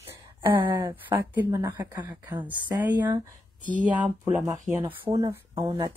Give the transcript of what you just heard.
Fahatelo manarakaraka an'izay dia mbola marihana foana ao anaty.